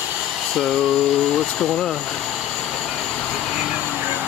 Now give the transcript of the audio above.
So what's going on?